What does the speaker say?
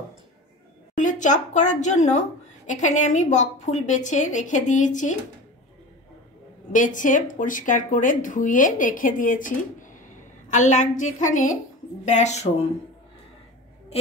ফুলের চপ করার জন্য এখানে আমি বকফুল বেছে রেখে দিয়েছি, বেছে পরিষ্কার করে ধুয়ে রেখে দিয়েছি। আর লাগছে এখানে বেসন।